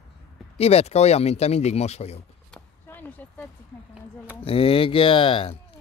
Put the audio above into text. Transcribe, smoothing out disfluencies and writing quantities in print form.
Ivetka olyan, mint te, mindig mosolyog. Sajnos ez tetszik nekem ez a ló. Igen.